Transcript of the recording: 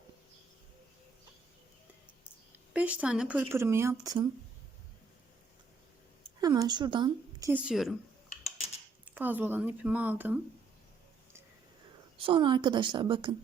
5 tane pırpırımı yaptım. Hemen şuradan kesiyorum. Fazla olan ipimi aldım. Sonra arkadaşlar bakın.